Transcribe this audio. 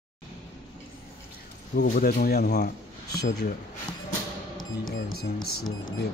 如果不在中间的话，设置1、2、3、4、5、6。